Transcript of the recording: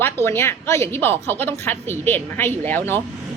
ว่าตัวเนี้ยก็อย่างที่บอกเขาก็ต้องคัดสีเด่นมาให้อยู่แล้วเนาะ